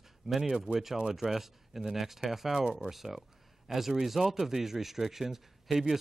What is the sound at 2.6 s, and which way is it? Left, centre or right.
Speech, right.